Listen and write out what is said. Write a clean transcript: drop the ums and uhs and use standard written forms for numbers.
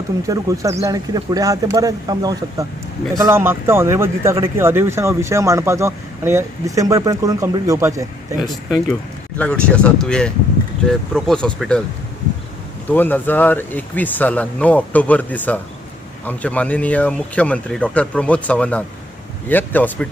तुमचेर खूश जातलें आनी कितें फुडें आहा तें बरें काम जावंक शकता. ताका लागून हांव मागता ऑनरेबल जिता कडेन की अधिवेशन हो विशय मांडपाचो आनी डिसेंबर पर्यंत करून कंप्लीट घेवपाचें. Thank you. Thank you. लागोडशी आसा तुयें जे प्रपोज हॉस्पिटल 2021 सालान 9 ऑक्टोबर दिसा आमचे माननीय मुख्यमंत्री डॉक्टर प्रमोद सावंतान हेच ते हॉस्पिटल.